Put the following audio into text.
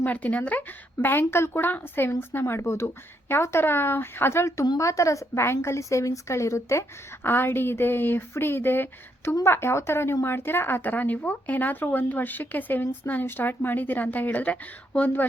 ಮಾಡ್ತೀನಿ ಅಂದರೆ ಬ್ಯಾಂಕಲ್ಲಿ ಕೂಡ ಸೇವಿಂಗ್ಸ್ನ ಮಾಡ್ಬೋದು. ಯಾವ ಥರ? ಅದರಲ್ಲಿ ತುಂಬ ಥರ ಬ್ಯಾಂಕಲ್ಲಿ ಸೇವಿಂಗ್ಸ್ಗಳಿರುತ್ತೆ. RD ಇದೆ, FD ಇದೆ, ತುಂಬ. ಯಾವ ಥರ ನೀವು ಮಾಡ್ತೀರಾ ಆ ಥರ. ನೀವು ಏನಾದರೂ ಒಂದು ವರ್ಷಕ್ಕೆ ಸೇವಿಂಗ್ಸ್ನ ನೀವು ಸ್ಟಾರ್ಟ್ ಮಾಡಿದ್ದೀರಾ ಅಂತ ಹೇಳಿದ್ರೆ ಒಂದು ವರ್ಷ.